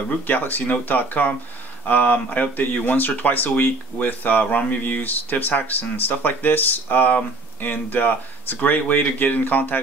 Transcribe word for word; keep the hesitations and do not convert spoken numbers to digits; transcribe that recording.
root galaxy note dot com. Um, I update you once or twice a week with uh, ROM reviews, tips, hacks, and stuff like this. Um, and uh, it's a great way to get in contact.